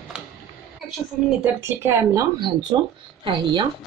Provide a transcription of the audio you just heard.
كتشوفوا مني دابت لي كاملة، ها أنتم ها هي.